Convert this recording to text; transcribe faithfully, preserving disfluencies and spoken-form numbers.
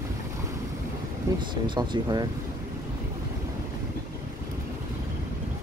咦，繩索住佢啊！